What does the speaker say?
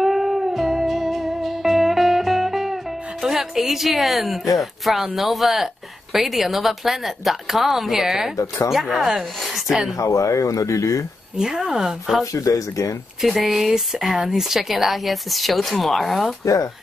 We have Adrian from Nova Radio, novaplanet.com here. Novaplanet.com, yeah. Still in Hawaii, Honolulu. Yeah. For a few days again. Few days, and he's checking it out. He has his show tomorrow. Yeah.